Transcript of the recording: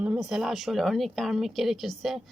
Mesela şöyle örnek vermek gerekirse.